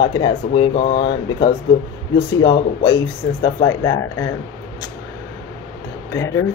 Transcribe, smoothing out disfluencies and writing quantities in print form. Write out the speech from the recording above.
Like it has a wig on, because you'll see all the waves and stuff like that. And the better.